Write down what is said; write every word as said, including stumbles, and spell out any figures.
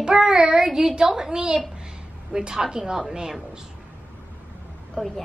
Bird, you don't mean it. We're talking about mammals. Oh yeah.